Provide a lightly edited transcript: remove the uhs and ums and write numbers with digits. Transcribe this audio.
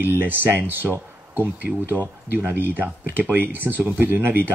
Il senso compiuto di una vita, perché poi il senso compiuto di una vita.